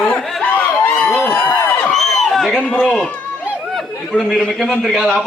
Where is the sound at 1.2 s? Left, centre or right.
Left.